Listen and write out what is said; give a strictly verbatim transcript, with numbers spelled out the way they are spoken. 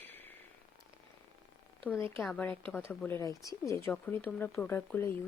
তোমাদেরকে আবার একটা কথা বলে রাখছি যে যখনই তোমরা প্রোডাক্টগুলো ইউজ